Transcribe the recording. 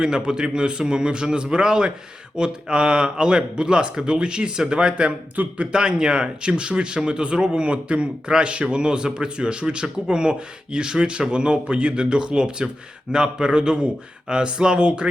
Потрібної суми ми вже не збирали. От, але, будь ласка, долучіться. Давайте тут питання: чим швидше ми то зробимо, тим краще воно запрацює. Швидше купимо і швидше воно поїде до хлопців на передову. Слава Україні!